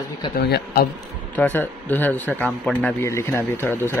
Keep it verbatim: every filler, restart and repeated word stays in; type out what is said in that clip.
भी खत्म हो गया। अब थोड़ा सा दूसरा दूसरा काम पढ़ना भी है, लिखना भी है, थोड़ा दूसरा।